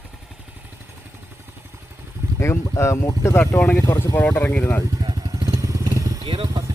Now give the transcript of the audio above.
നിങ്ങൾക്ക് മുട്ട് തട്ടുവാണെങ്കിൽ കുറച്ച് പുറകോട്ട് ഇറങ്ങിയിരുന്നാൽ മതി.